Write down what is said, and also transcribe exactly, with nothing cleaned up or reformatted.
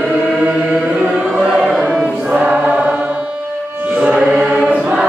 Łza, że